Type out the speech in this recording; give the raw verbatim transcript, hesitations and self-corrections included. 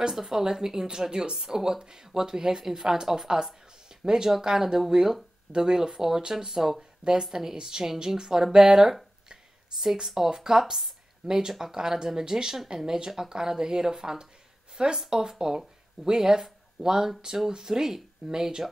First of all, let me introduce what, what we have in front of us. Major Arcana, the Wheel, the Wheel of Fortune, so destiny is changing for the better. Six of Cups, Major Arcana, the Magician, and Major Arcana, the Hierophant. First of all, we have one, two, three major